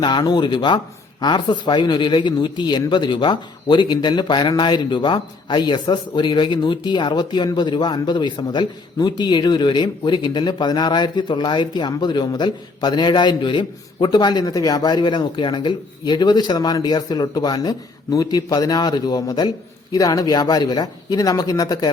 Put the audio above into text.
400 രൂപ. RSS 5-ന് ഒരു കിലോയ്ക്ക് 180 രൂപ. ഒരു കിൻഡലിന് 18,000 രൂപ. ISS ഒരു കിലോയ്ക്ക് 169 രൂപ 50 പൈസ മുതൽ 170 രൂപ വരെയും ഒരു കിൻഡലിന് 16,950 രൂപ മുതൽ 17,000 രൂപ വരെയും. ഒട്ടുപാലിന്റെ ഇന്നത്തെ വ്യാപാരി വില നോക്കുകയാണെങ്കിൽ 70% DRC ഒട്ടുപാലിന് 116 രൂപ മുതൽ. ഇതാണ് വ്യാപാരി വില. ഇനി നമുക്ക് ഇന്നത്തെ